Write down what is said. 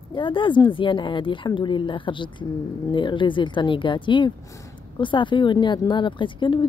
داز مزيان عادي الحمد لله، خرجت ال résultat négatif وصافي. وني هاد النهار بقيت.